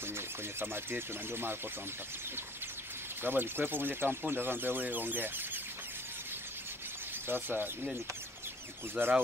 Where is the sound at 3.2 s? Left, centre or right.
Right.